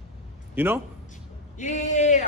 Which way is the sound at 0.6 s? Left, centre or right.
Centre.